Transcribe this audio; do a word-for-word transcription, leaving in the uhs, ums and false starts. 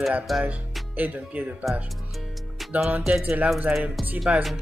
De la page et d'un pied de page. Dans l'entête, c'est là où vous allez, si par exemple